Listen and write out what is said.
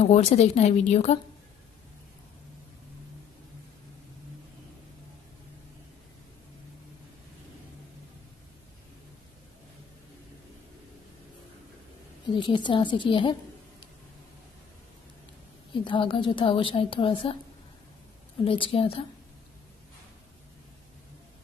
गौर से देखना है वीडियो का। देखिए इस तरह से किया है। ये धागा जो था वो शायद थोड़ा सा उलझ गया था।